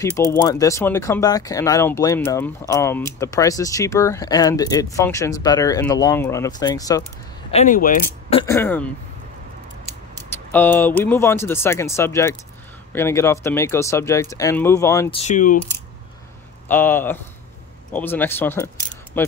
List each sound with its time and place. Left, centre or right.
0.0 s speech: centre
7.5 s speech: left; by 8.9 s centre
10.5 s speech: centre; by 15.6 s left
16.6 s speech: centre